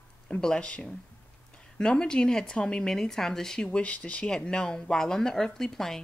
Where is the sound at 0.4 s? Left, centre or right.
Centre.